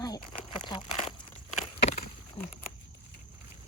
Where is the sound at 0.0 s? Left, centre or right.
Centre.